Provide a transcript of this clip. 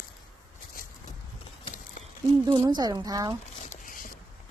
ดูนุ่นใส่รองเท้า